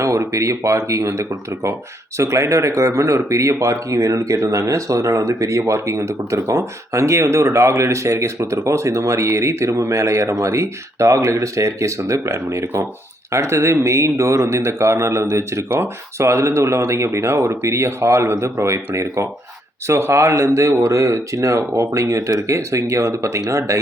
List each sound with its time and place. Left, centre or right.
0.0 s speech: right